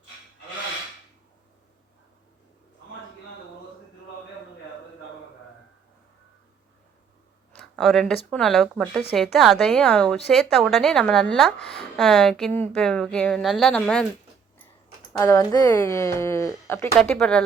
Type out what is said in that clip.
ஒரு 2 ஸ்பூன் அளவுக்கு மட்டும் சேர்த்து அதையும் சேர்த்த உடனே நம்ம நல்லா நம்ம அதை வந்து அப்படி கட்டிப்படுற.